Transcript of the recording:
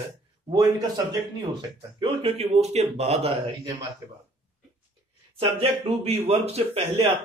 वो इनका सब्जेक्ट नहीं हो सकता। क्यों? क्योंकि वो उसके बाद आया है, is M R के बाद। Subject to be verb से पहले आता।